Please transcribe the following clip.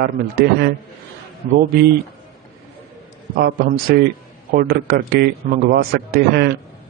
मिलते हैं, वो भी आप हमसे ऑर्डर करके मंगवा सकते हैं।